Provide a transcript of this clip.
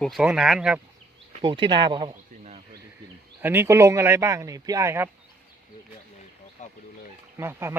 ปลูกสองนานครับ ปลูกที่นาป่ะครับ ปลูกที่นาเพื่อที่กิน อันนี้ก็ลงอะไรบ้างนี่พี่อ้ายครับ เยอะแยะเลยขอเข้าไปดูเลย มามามา